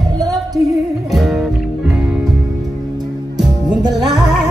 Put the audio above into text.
Love to you. When the light.